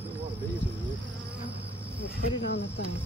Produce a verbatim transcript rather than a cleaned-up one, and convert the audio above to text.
A lot of bees in here. You put it on the thing.